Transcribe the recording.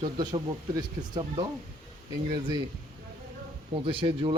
1432 খ্রিস্টাব্দ, ইংরেজি 25শে জুলাই।